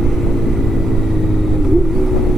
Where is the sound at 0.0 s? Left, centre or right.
Centre.